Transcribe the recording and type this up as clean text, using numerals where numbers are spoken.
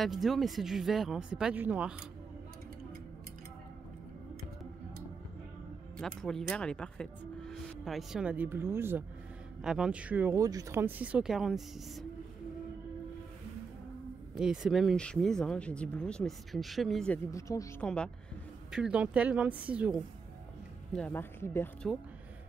La vidéo, mais c'est du vert, hein, c'est pas du noir. Là, pour l'hiver, elle est parfaite. Par ici, on a des blouses à 28 €, du 36 au 46. Et c'est même une chemise, hein, j'ai dit blouse, mais c'est une chemise, il y a des boutons jusqu'en bas. Pull dentelle, 26 €. De la marque Liberto.